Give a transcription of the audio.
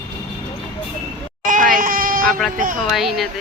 ખાય આપણા તે ખવાય ને.